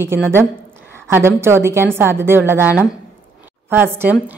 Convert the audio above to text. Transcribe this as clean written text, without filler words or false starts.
അതും ചോദിക്കാൻ സാധ്യതയുള്ളതാണ്. ഫസ്റ്റ്,